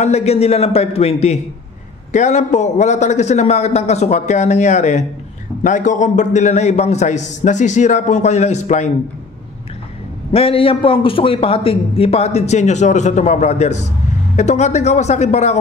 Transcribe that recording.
Lagyan nila ng 520. Kaya lang po, wala talaga silang makitang kasukat, kaya nangyari, na i-convert nila ng ibang size, nasisira po yung kanilang spline. Ngayon, iyan po ang gusto ko ipahatid sa inyo sa oras na ito, mga brothers. Itong ating Kawasaki Barako,